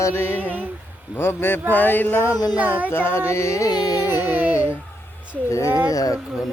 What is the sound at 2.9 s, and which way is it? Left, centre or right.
Carnatic music, left.